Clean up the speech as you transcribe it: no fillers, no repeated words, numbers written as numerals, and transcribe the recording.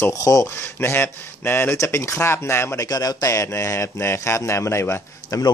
โครกนะครับนะหรือจะเป็นคราบน้ำอะไรก็แล้วแต่นะครับนะคราบน้ำอะไรวะน้ำลง